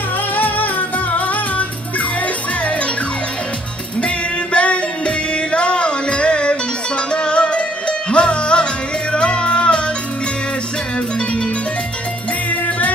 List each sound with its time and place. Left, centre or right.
0.3 s music: left
4.5 s music: left
12.5 s music: left